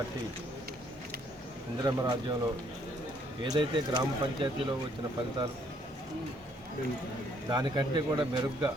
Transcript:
Party Indiramma రాజ్యంలో ఏదైతే గ్రామ పంచాయతీలో వచ్చిన ఫలితాలు దానికంటే కూడా మెరుగ్గా.